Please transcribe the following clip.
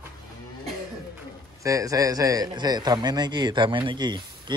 Sik, sik, sik, sik, damene iki, damene iki. Iki.